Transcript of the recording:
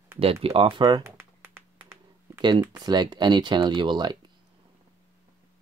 that we offer. You can select any channel you will like.